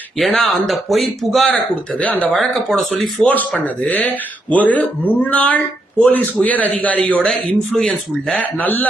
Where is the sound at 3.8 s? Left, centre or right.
Left.